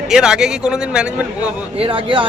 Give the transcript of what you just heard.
এর আগে কি কোনোদিন ম্যানেজমেন্ট? এর আগে।